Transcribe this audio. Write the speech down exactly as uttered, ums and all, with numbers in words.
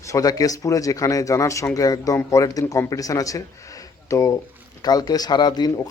সোজা কেশপুরে, যেখানে জানার সঙ্গে একদম পরের দিন কম্পিটিশান আছে। তো কালকে সারা দিন।